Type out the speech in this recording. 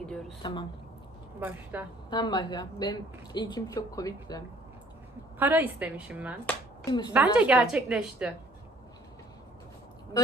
Gidiyoruz. Tamam. Başla. Sen başla. Benim ilkim çok komikti. Para istemişim ben. Kim Bence gerçekleşti.